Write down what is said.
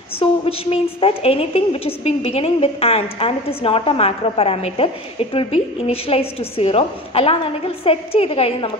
So which means that anything which is been beginning with and it is not a macro parameter, it will be initialized to 0. അല്ലാന്നുണ്ടെങ്കിൽ set ചെയ്ത് കഴിഞ്ഞ് നമുക്ക്.